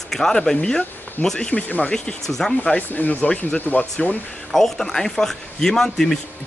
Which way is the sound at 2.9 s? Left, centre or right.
Left.